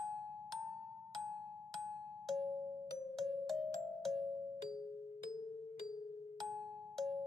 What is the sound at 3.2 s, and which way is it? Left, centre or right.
Music, centre.